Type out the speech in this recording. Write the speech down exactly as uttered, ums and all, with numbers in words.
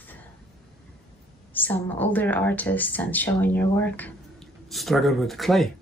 Some older artists and showing your work. Struggle with clay.